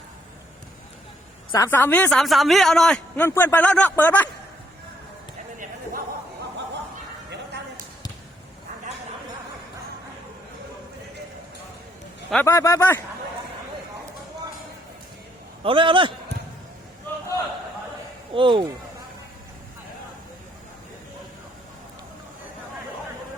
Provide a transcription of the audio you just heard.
33 วิ 33 วิ เอาหน่อย เงินเพื่อนไปแล้วเนาะ เปิดไป ไป ไป ไป ไป เอาเลย เอาเลย โอ้